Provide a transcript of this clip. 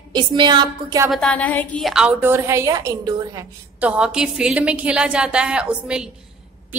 इसमें आपको क्या बताना है कि ये आउटडोर है या इंडोर है। तो हॉकी फील्ड में खेला जाता है, उसमें।